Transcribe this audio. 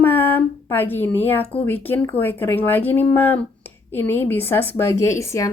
Mam, pagi ini aku bikin kue kering lagi nih Mam. Ini bisa sebagai isian.